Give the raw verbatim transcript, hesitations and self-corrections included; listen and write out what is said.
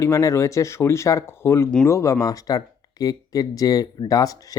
পরিমাণে রয়েছে সরিষার খোল গুঁড়ো বা মাস্টার্ড কেকের যে ডাস্ট।